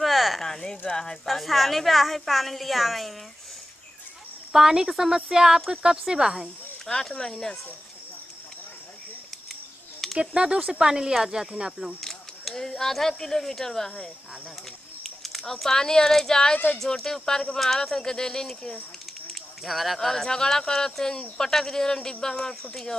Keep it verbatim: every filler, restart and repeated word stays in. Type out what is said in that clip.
परेशानी बा है पानी लियावे में। पानी की समस्या आपके कब से बा है? आठ महीना से। कितना दूर से पानी लिया जाते हैं आप लोग? आधा किलोमीटर बा है। आधा किलो। और पानी आने जाए तो झोटे ऊपर के मारत है गदेलिन के, झगड़ा और झगड़ा करत है, पटक दे डिब्बा हमार फूट गया।